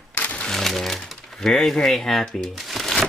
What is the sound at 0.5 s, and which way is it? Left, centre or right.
Music, centre.